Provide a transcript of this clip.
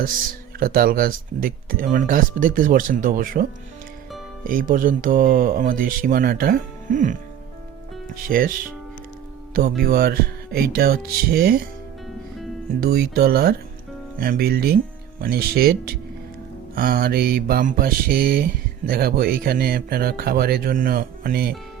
একটা তাল গাছ দেখতে, মানে গাছ দেখতে পারছেন তো অবশ্য। এই পর্যন্ত আমাদের সীমানাটা শেষ। তো ভিউয়ার, এইটা হচ্ছে দুই তলার বিল্ডিং, মানে শেড। আর এই বাম পাশে দেখাবো, এইখানে আপনারা খাবারের জন্য মানে।